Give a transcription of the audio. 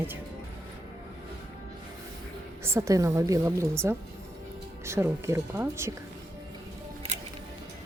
Сатинова біла блуза, широкий рукавчик.